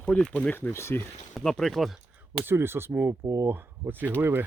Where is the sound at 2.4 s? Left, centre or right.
Right.